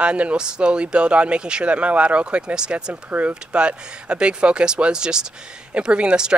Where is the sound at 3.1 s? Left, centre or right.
Right.